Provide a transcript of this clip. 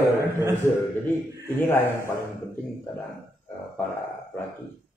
Betul. Jadi inilah yang paling penting kadang para pelatih.